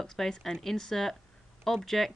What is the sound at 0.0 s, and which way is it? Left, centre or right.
Speech, centre.